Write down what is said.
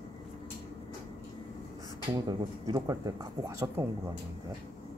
그러니까 이거 유럽 갈 때 갖고 가셨던 걸로 알고 있는데.